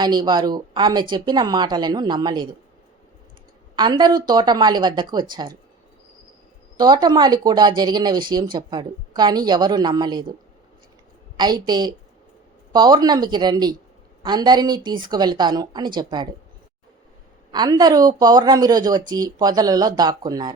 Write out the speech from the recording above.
కానీ వారు ఆమె చెప్పిన మాటలను నమ్మలేదు. అందరూ తోటమాలి వద్దకు వచ్చారు. తోటమాలి కూడా జరిగిన విషయం చెప్పాడు. కానీ ఎవరూ నమ్మలేదు. అయితే పౌర్ణమికి రండి, అందరినీ తీసుకువెళ్తాను అని చెప్పాడు. అందరూ పౌర్ణమి రోజు వచ్చి పొదలలో దాక్కున్నారు.